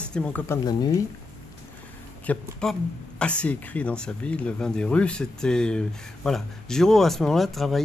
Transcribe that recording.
C'était mon copain de la nuit, qui n'a pas assez écrit dans sa vie, Le vin des rues, c'était... Voilà. Giraud, à ce moment-là, travaillait.